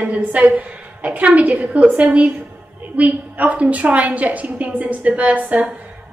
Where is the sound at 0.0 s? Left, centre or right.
Right.